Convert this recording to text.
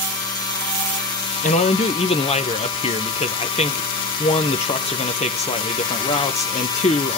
And I'm going to do it even lighter up here because I think, one, the trucks are going to take slightly different routes, and two,